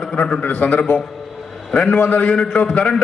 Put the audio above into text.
సందర్భం 200 యూనిట్లు కరెంటు.